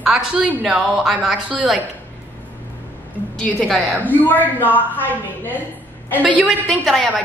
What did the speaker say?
Actually, no. I'm actually like, do you think I am? You are not high maintenance. And but you would think that I am. I